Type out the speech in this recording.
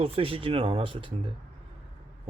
쓰시지는 않았을 텐데.